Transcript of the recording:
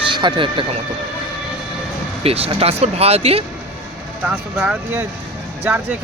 60,000 টাকা মতো। বেশ, আর ট্রান্সপোর্ট ভাড়া দিয়ে? ট্রান্সপোর্ট ভাড়া দিয়ে যার যে।